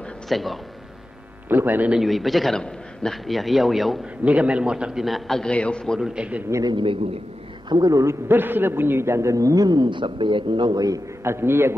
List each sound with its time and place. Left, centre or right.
0.3 s a man's voice: centre
1.5 s a man's voice: right
1.9 s a man's voice: centre
4.2 s a man's voice: centre
5.5 s a man's voice: centre
5.9 s a man's voice: centre
6.6 s a man's voice: right
7.9 s a man's voice: right
8.3 s a man's voice: right
11.2 s a man's voice: right